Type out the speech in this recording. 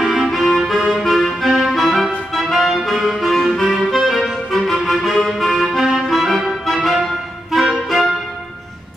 (no speech)